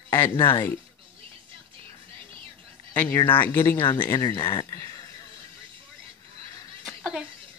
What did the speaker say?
At night. And you're not getting on the internet. Okay.